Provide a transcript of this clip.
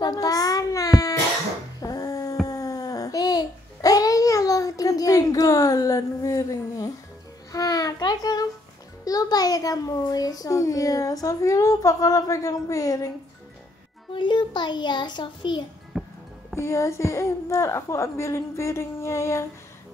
Panas. Piringnya loh ketinggalan piringnya. Hah, kan lupa ya kamu ya, Sofi. Iya, Sofi lupa kalau pegang piring. Lupa ya, Sofi. Iya sih, ntar aku ambilin piringnya yang